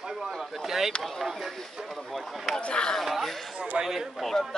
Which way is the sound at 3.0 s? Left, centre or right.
Centre.